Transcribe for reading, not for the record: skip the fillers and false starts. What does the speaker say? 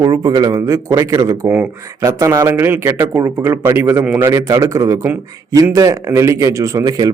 கொழுப்புகளை வந்து குறைக்கிறதுக்கும், ரத்த நாளங்களில் கெட்ட கொழுப்புகள் படிவதை முன்னாடியே தடுக்கிறதுக்கும் இந்த நெல்லிக்காய் ஜூஸ் வந்து ஹெல்ப்.